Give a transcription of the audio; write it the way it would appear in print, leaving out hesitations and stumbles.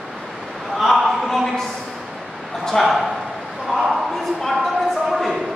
आप इकोनॉमिक्स अच्छा है तो आप please partner with somebody.